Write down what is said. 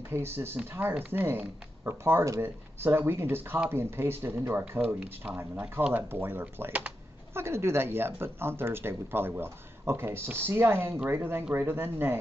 Paste this entire thing, or part of it, so that we can just copy and paste it into our code each time. And I call that boilerplate. I'm not going to do that yet, but on Thursday we probably will. Okay, so CIN greater than greater than name.